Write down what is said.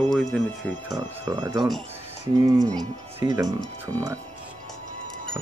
Always in the treetops, so I don't see them too much.